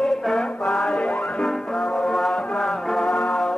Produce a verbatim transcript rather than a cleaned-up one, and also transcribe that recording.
แสงไฟ สว่างข้างเรา